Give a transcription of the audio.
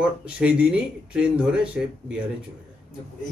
সেই দিনই ট্রেন ধরে সে বিহারে চলে যায়।